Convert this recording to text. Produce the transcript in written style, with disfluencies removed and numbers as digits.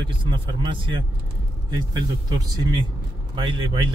Aquí está una farmacia. Ahí está el doctor Simi. Baile, baile.